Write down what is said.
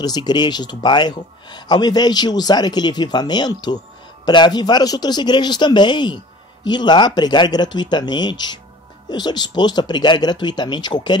Igrejas do bairro, ao invés de usar aquele avivamento para avivar as outras igrejas também, ir lá pregar gratuitamente. Eu estou disposto a pregar gratuitamente qualquer